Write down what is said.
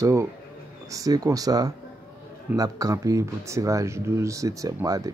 So, se konsa n ap kanpe pou tiraj 12 setyèm mwa.